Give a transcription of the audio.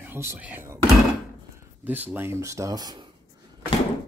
I also have this lame stuff.